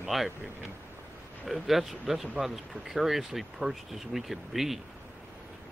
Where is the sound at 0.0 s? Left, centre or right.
Centre.